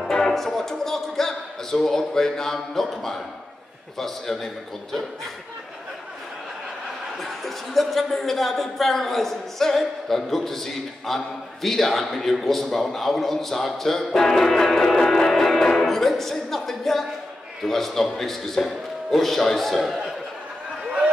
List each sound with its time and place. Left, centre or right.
0.0 s speech: centre
7.2 s a man's voice: centre